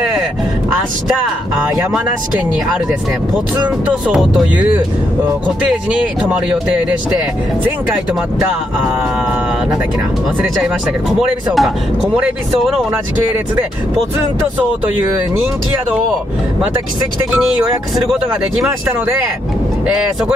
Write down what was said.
明日、山梨県にあるですね、ポツンと荘というコテージに泊まる予定でして、前回泊まった、なんだっけな、忘れちゃいましたけど、木漏れ日荘か。木漏れ日荘の同じ系列で、ポツンと荘という人気宿をまた奇跡的に予約することができましたので、そこ